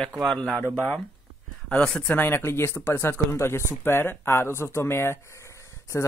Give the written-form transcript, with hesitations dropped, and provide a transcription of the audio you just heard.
Taková nádoba. A zase cena jinak, lidi, je 150 korun, takže super. A to, co v tom je, se